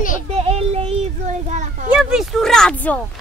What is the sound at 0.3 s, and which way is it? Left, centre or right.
Child singing, right.